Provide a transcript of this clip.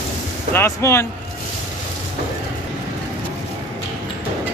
Last one.